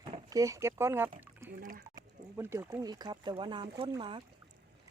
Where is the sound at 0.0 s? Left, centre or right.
Centre.